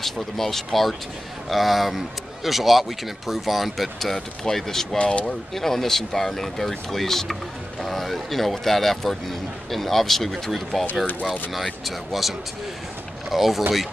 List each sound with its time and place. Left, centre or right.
0.0 s a man's voice: centre
4.9 s speech: left
5.2 s a man's voice: centre